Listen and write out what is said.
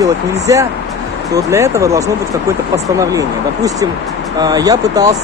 Делать нельзя, то для этого должно быть какое-то постановление. Допустим, я пытался